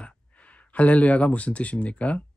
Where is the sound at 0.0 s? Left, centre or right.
Left.